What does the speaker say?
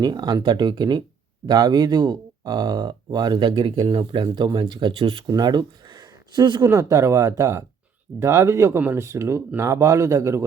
అంతటికి దావీదు వారి దగ్గరికి వెళ్ళినప్పుడు ఎంతో మంచిగా చూసుకున్నాడు. చూసుకున్న తర్వాత దావీదు యొక్క మనుషులు నాబాలు దగ్గరకు.